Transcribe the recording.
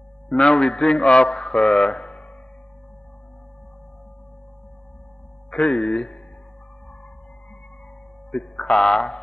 Now we think of three Sikkha.